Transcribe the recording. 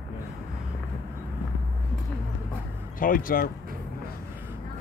Tide's out.